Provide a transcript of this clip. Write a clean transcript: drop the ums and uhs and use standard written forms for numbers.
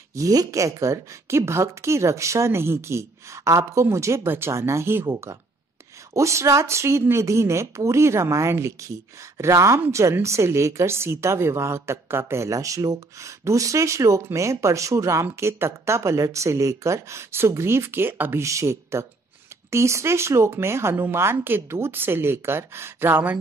ये कहकर कि भक्त की रक्षा नहीं की, आपको मुझे बचाना ही होगा। उस रात श्रीनिधि ने पूरी रामायण लिखी। राम जन्म से लेकर सीता विवाह तक का पहला श्लोक, दूसरे श्लोक में परशुराम के तख्ता पलट से लेकर सुग्रीव के अभिषेक तक, तीसरे श्लोक में हनुमान के दूत से लेकर रावण।